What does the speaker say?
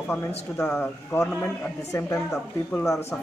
Performance to the government. At the same time, the people are suffering.